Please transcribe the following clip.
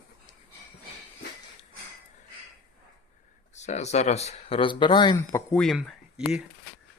Все, зараз розбираємо, пакуємо і.